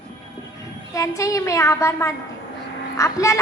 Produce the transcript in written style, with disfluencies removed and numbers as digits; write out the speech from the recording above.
त्यांचेही मी आभार मानते. आपल्याला.